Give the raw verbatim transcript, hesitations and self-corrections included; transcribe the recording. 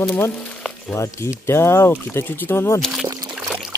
Teman-teman. Wadidaw, kita cuci teman-teman.